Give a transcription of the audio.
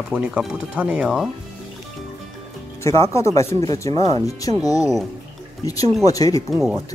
보니까 뿌듯하네요. 제가 아까도 말씀드렸지만 이 친구가 제일 이쁜 것 같아요.